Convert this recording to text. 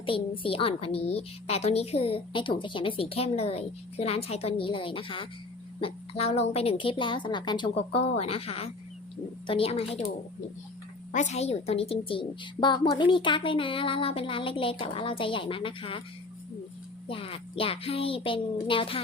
ตินสีอ่อนกว่านี้ แต่ตัวนี้คือในถุงจะเขียนเป็นสีเข้มเลย คือร้านใช้ตัวนี้เลยนะคะ เราลงไปหนึ่งคลิปแล้วสำหรับการชงโกโก้นะคะ ตัวนี้เอามาให้ดูนี่ ว่าใช้อยู่ตัวนี้จริง ๆ บอกหมดไม่มีกั๊กเลยนะ ร้านเราเป็นร้านเล็ก ๆ แต่ว่าเราใจใหญ่มากนะคะ อยากให้เป็นแนวทาง